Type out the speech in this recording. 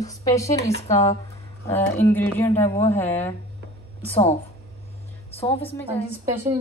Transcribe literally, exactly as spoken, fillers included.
Special इसका ingredient है वो है सौंफ। सौंफ इसमें स्पेशल।